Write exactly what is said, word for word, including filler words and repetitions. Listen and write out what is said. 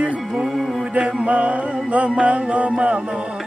Буде мало, мало, мало.